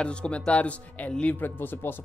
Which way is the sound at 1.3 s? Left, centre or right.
Left.